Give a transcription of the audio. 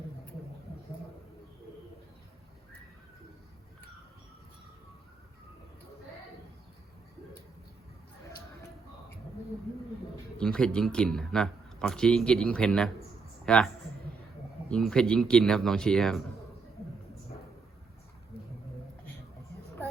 ยิ่งเผ็ดยิ่งกินนะผักชียิ่งกินยิ่งเผ็ดนะใช่ป่ะ ยิ่งเผ็ดยิ่งกินครับน้องชีครับ